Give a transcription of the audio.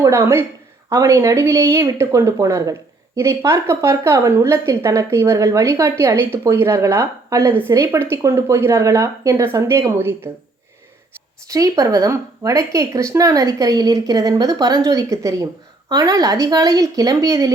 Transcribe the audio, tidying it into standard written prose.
விடாமல் அவனை நடுவிலேயே விட்டு கொண்டு போனார்கள். இதை பார்க்க பார்க்க அவன் உள்ளத்தில் தனக்கு இவர்கள் வழிகாட்டி அழைத்து போகிறார்களா அல்லது சிறைப்படுத்தி கொண்டு போகிறார்களா என்ற சந்தேகம் உதித்தது. ஸ்ரீபர்வதம் வடக்கே கிருஷ்ணா நதிக்கரையில் இருக்கிறதென்பது பரஞ்சோதிக்கு தெரியும். ஆனால் அதிகாலையில் கிளம்பியதில்.